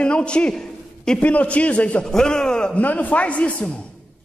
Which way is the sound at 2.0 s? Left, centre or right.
Centre.